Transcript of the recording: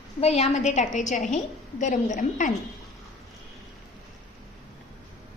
व यामध्ये टाकायचे आहे गरम गरम पाणी.